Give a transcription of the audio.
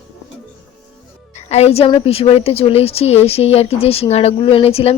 আর এই যে আমরা পিসি বাড়িতে চলে এসেছি, এসেই আর কি যে সিঙ্গারাগুলো এনেছিলাম।